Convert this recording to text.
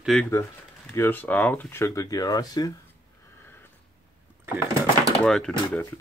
Take the gears out to check the gear IC. Okay, I try to do that with